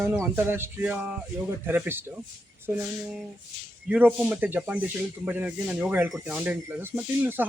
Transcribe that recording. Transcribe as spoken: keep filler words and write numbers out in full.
ನಾನು ಅಂತಾರಾಷ್ಟ್ರೀಯ ಯೋಗ therapist. So ನಾನು ಯುರೋಪು ಮತ್ತು ಜಪಾನ್ ದೇಶಗಳಲ್ಲಿ ತುಂಬ ಜನರಿಗೆ ನಾನು ಯೋಗ ಹೇಳ್ಕೊಡ್ತೀನಿ, ಆನ್ಲೈನ್ ಕ್ಲಾಸಸ್. ಮತ್ತು ಇಲ್ಲೂ ಸಹ.